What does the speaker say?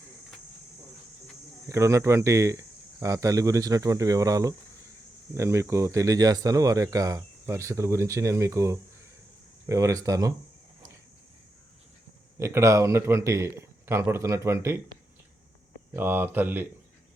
ఇక్కడ ఉన్నటువంటి ఆ తల్లి గురించినటువంటి వివరాలు నేను మీకు తెలియజేస్తాను. వారి యొక్క పరిస్థితుల గురించి నేను మీకు వివరిస్తాను. ఇక్కడ ఉన్నటువంటి కనపడుతున్నటువంటి తల్లి.